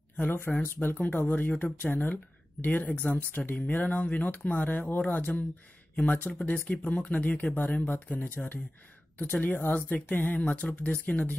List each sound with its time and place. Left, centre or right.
0.2 s speech: left